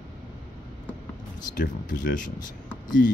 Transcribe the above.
It's different positions. E.